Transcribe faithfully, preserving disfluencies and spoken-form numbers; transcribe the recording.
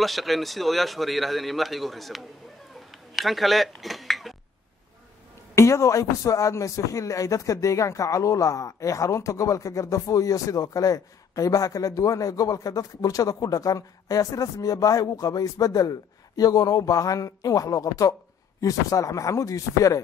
La shaqeyno sida odayaasha hore yidhahdeen iyo madaxda iga horreysaba. Tan kale, Iyadoo ay ku soo aadmayso xilli ay dadka deegaanka Caluula ee xarunta gobolka Gardafuul iyo sidoo kale qaybaha kala duwan ee gobolka dadka bulshada ku dhaqan ayaa si rasmiya baahi ugu qabay isbeddel, iyagoona u baahan in wax loo qabto. Yuusuf Saalax Maxamuud, Yuusuf Yare.